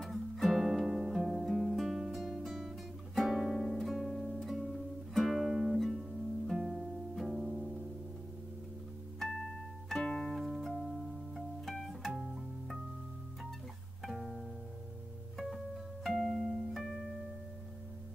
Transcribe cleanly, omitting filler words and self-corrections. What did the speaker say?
(no speech)